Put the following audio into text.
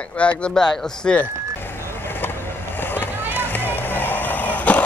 Back to back. Let's see it.